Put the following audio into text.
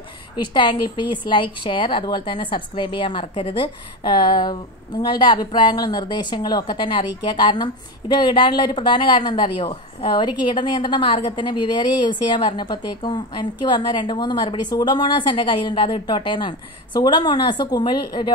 ഇഷ്ടമായെങ്കിൽ please like, share, അതുപോലെ തന്നെ സബ്സ്ക്രൈബ് ചെയ്യാൻ മറക്കരുത്. നിങ്ങളുടെ അഭിപ്രായങ്ങളും നിർദ്ദേശങ്ങളും ഒക്കെ തന്നെ അറിയിക്കുക. കാരണം ഇത് ഇടാനുള്ള ഒരു പ്രധാന കാരണം എന്താ അറിയോ, ഒരു കീടനിയന്ത്രണ മാർഗത്തിന് ബിവേറിയ യൂസ് ചെയ്യാൻ പറഞ്ഞപ്പോഴത്തേക്കും എനിക്ക് വന്ന 2-3 മറുപടി സൂഡോമോണാസ് എൻ്റെ കയ്യിലുണ്ട്, അത് ഇട്ടോട്ടെ എന്നാണ്. സൂഡോമോണാസ് കുമിൾ